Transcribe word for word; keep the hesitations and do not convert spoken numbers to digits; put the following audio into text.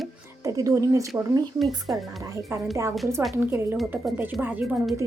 तर ती दोन्ही मिरची पावडर मी मिक्स करणार आहे, कारण ते अगोदरच वाटण केलेलं होतं, पण त्याची भाजी बनवली.